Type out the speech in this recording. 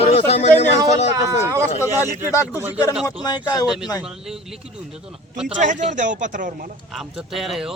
सर्वसामान्य माणसाला कसं आहे? अवस्था झाली की डागडुजीकरण होत नाही, काय होत नाही. तुम्हाला लेखी लिहून देतो ना. तुमच्या ह्याच्यावर द्यावं, पत्रावर मला. आमचं तयार आहे हो.